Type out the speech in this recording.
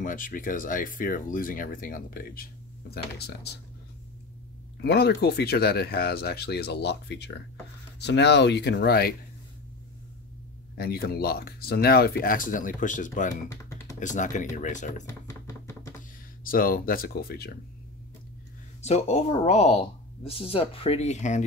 Much because I fear of losing everything on the page, if that makes sense. One other cool feature that it has actually is a lock feature. So now you can write and you can lock. So now if you accidentally push this button, it's not going to erase everything. So that's a cool feature. So overall, this is a pretty handy